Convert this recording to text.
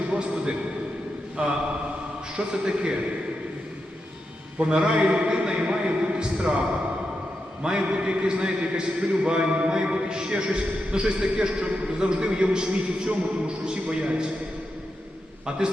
Господи, а що це таке? Помирає людина і має бути страх, має бути якесь, знаєте, якесь хвилювання, має бути ще щось, ну щось таке, що завжди є у світі цьому, тому що всі бояться. А ти